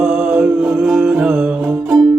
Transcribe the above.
Dağına.